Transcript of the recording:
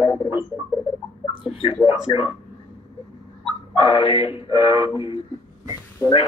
Situacijama. Ali